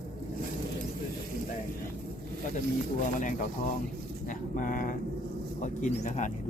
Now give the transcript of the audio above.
เป็นพืชตระกูลแตงครับก็จะมีตัวแมลงเต่าทองนะมา คอยกินอยู่นะครับ